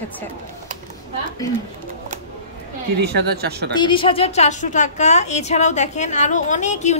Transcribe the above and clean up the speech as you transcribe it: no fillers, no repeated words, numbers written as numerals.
আচ্ছা, 30,400 টাকা। 30,400 টাকা। এছাড়াও দেখেন আরো অনেক।